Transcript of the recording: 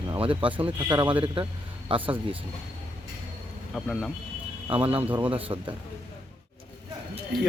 আমাদের পাশে উনি থাকার আমাদের একটা আশ্বাস দিয়েছেন। আপনার নাম? আমার নাম ধর্মদাস সর্দার। কি?